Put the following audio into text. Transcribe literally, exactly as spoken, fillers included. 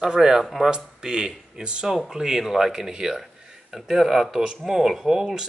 Area must be in so clean like in here. And there are those small holes.